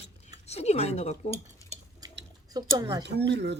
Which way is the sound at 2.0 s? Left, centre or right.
Centre.